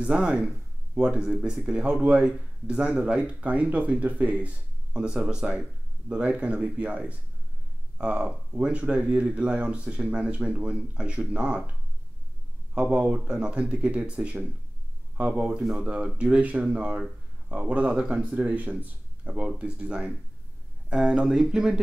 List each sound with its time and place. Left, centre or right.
0.0 s speech: centre
12.7 s speech: centre